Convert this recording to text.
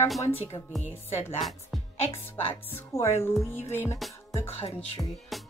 Of Montego Bay said that expats who are leaving the country